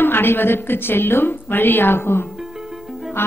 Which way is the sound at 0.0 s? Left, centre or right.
Left.